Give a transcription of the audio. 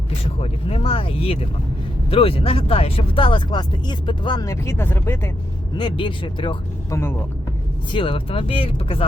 Пішоходів немає, їдемо. Друзі, нагадаю, щоб вдало скласти іспит, вам необхідно зробити не більше трьох помилок. Сіли в автомобіль, показали.